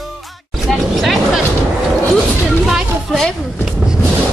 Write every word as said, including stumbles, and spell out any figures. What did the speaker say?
Hvad satan? Husk, den bare ikke var flabet.